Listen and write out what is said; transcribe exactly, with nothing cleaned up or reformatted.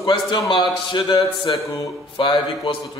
Question mark shaded circle five equals to